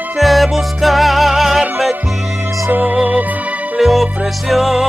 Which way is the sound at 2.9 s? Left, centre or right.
Right.